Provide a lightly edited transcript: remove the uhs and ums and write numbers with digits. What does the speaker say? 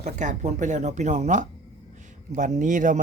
ประกาศผลไปแล้วเนาะพี่น้องเนาะ วันนี้เรามา